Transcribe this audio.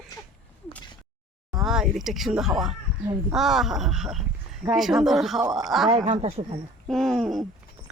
এদিকটা কি সুন্দর হাওয়া, আহা, কি সুন্দর হাওয়া। গায়ে ঘামটা শুকালো। হুম।